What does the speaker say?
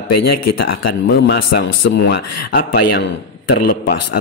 HP-nya, kita akan memasang semua apa yang terlepas.